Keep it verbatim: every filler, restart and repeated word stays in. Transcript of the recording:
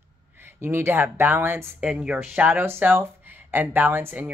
You need to have balance in your shadow self and balance in your